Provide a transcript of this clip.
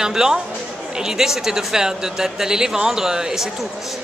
Blancs. Et l'idée, c'était d'aller les vendre, et c'est tout.